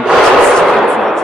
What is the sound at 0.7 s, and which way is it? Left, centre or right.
Speech, centre.